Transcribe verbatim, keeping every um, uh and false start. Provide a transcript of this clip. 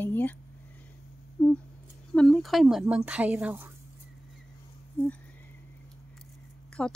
อย่างเงี้ย มันไม่ค่อยเหมือนเมืองไทยเรา เขา